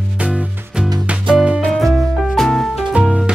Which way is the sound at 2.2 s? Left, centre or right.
Centre.